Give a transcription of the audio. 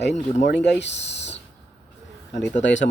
Ayun, good morning guys. Nandito tayo sa